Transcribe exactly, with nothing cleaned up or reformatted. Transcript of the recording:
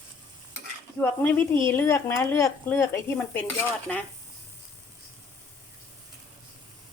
หยวกในวิธีเลือกนะ เลือกเลือกไอ้ที่มันเป็นยอดนะ